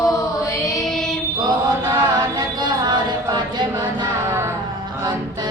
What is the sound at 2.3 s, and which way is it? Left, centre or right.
Chant, right.